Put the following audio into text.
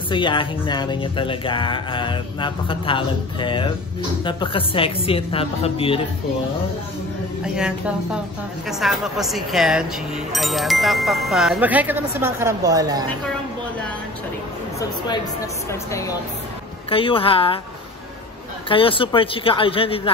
Sayahing nanay niya talaga at napaka-talented, napaka-sexy at napaka-beautiful. Ayan, tak, tak, tak. Kasama ko si Kenji. Ayan, tak, tak, tak. Mag-hi ka naman sa mga karambola. Hi, Karambola. Charing. Subscribe na subscribe kayo. Kayo ha? Kayo super chika kayo dyan, hindi.